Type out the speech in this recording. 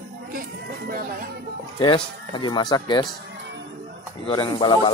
Guys, lagi masak guys. Goreng bala-bala.